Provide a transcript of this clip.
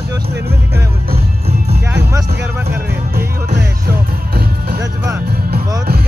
जोश तो इनमें दिख रहा है मुझे, क्या मस्त गरबा कर रहे हैं। यही होता है शौक, जज्बा बहुत।